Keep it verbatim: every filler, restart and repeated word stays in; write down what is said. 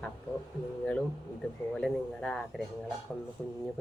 അപ്പോൾ നിങ്ങളും ഇതുപോലെ നിങ്ങളുടെ ആഗ്രഹങ്ങളൊക്കെ ഒന്ന് കുഞ്ഞു.